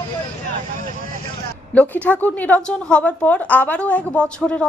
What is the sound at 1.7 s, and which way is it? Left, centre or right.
A woman's voice, centre.